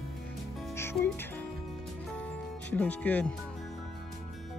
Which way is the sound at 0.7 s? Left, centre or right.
Centre.